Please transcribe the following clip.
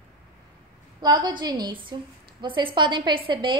Logo de início, vocês podem perceber